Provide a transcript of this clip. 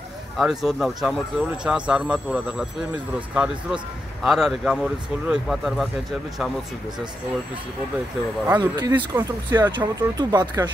არის ოდნავ ჩამოწეული, ჩანს არმატურა და ახლა წვიმის დროს, ქარის დროს არ არის გამორიცხული, რომ იქ პატარა კენჭები ჩამოცვიდეს, ეს ყოველთვის იყო და იქნება. ანუ რკინის კონსტრუქციაა ჩამოწეული თუ ბათქა?